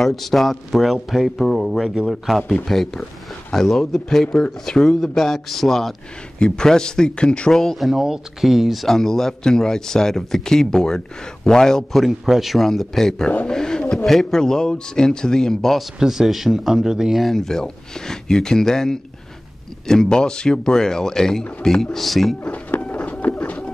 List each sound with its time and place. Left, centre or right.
0.0 s speech: centre
7.5 s speech: centre
8.8 s speech: centre
12.0 s speech: centre
16.0 s speech: centre
22.8 s a sound: left